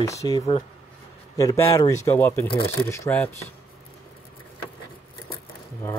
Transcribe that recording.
Receiver. Yeah, the batteries go up in here. See the straps? All